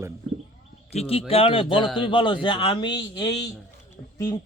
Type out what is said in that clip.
কি কি কারণে বলো, তুমি বলো যে আমি এই তিন।